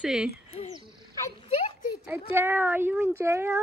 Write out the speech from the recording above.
See. I did it. A jail? Are you in jail?